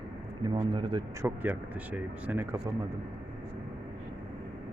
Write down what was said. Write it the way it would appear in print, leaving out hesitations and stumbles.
Limonları da çok yaktı şey. Bu sene kapamadım.